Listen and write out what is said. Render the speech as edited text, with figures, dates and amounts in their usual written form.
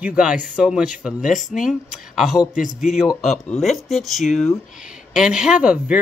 You guys so much for listening. I hope this video uplifted you, and have a very